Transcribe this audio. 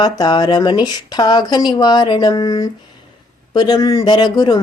ದಾತಾರಮನಿಷ್ಠಾಘನಿವಾರಣಂ. ಪುರಂದರಗುರುಂ.